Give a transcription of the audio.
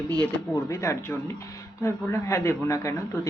বিয়েতে পরবে তার জন্যে। তো আমি বললাম হ্যাঁ দেবো না কেন। তো।